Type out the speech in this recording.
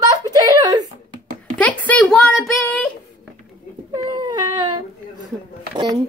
Mashed potatoes! Pixie wannabe! And